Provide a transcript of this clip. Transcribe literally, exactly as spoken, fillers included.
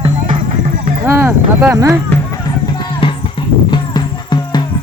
ಹಾಂ, ಅದಾನ.